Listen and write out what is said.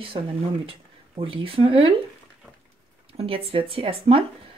Sondern nur mit Olivenöl. Und jetzt wird sie erstmal